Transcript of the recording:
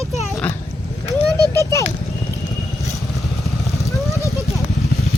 আমিও দেখতে চাই, আমিও দেখতে চাই।